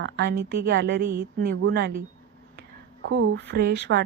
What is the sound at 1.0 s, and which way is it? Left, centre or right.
Speech, right.